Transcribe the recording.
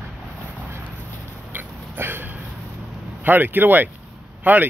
Harley, get away. Harley.